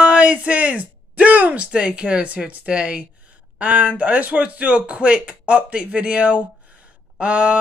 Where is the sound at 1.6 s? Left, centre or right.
Right.